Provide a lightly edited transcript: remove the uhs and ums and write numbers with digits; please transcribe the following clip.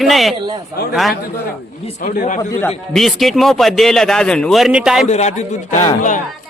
नाही हा? बिस्किट मोफत दिलं अजून वरनी टाइम.